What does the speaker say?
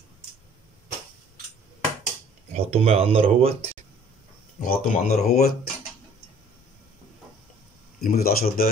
وحطهم على النار اهوت، وحطهم على النار اهوت لمدة 10 دقايق.